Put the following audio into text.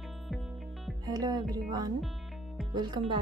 Hello everyone, welcome back.